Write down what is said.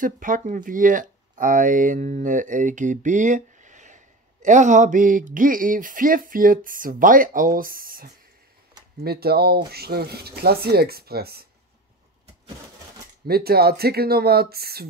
Packen wir ein LGB RHB GE442 aus mit der Aufschrift Klassierexpress. Mit der Artikelnummer